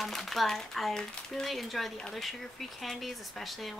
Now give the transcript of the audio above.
But I really enjoy the other sugar-free candies, especially the